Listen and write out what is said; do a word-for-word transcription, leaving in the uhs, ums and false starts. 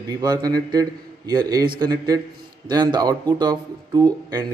B bar connected, here A is connected. Then the output of two AND.